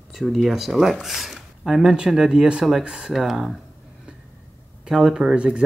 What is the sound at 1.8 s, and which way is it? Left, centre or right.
Speech, centre.